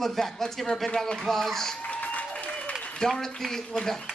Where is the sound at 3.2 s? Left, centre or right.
Centre.